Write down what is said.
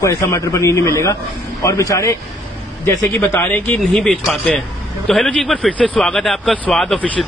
ऐसा मटर पनीर नहीं मिलेगा। और बेचारे जैसे कि बता रहे हैं कि नहीं बेच पाते हैं। तो हेलो जी, एक बार फिर से स्वागत है आपका स्वाद ऑफिशियल।